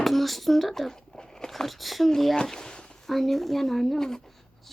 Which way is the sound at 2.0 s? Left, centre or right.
Centre.